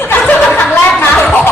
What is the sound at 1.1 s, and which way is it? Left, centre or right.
Speech, centre.